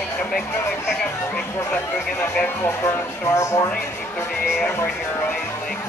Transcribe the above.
Make sure they check out the Course up again that basketball tournament tomorrow morning at 8:30 a.m. right here at Lake.